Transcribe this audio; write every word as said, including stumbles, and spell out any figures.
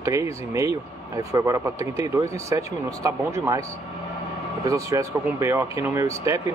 três e meio, aí foi agora para trinta e dois em sete minutos, tá bom demais. Depois se eu tivesse com algum B O aqui no meu step.